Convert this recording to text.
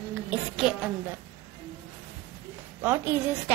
इसके अंदर। बहुत इजी।